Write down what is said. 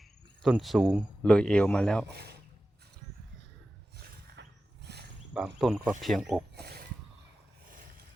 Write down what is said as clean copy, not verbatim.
ต้นสูงเลยเอวมาแล้ว บางต้นก็เพียงอก